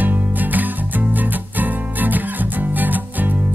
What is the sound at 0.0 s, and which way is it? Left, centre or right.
Music, right.